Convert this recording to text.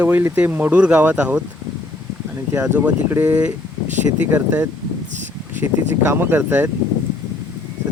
जवळील इथे मडूर गावात आहोत आणि ते आजोबा तिकडे शेती करतायत, शेतीची कामं करतायत.